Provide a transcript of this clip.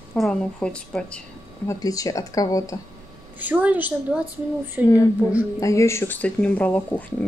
Рано уходит спать, в отличие от кого-то. Всего лишь на 20 минут сегодня позже. А я еще, кстати, не убрала кухню.